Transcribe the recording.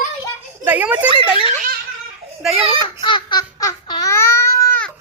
దయ్యం వచ్చింది, దయ్యం, దయ్యం.